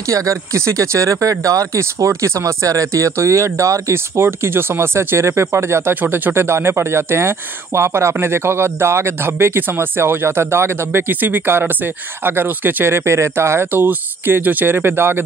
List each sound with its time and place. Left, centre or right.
0.1 s speech: right
1.8 s speech: right
3.9 s speech: right
6.3 s speech: right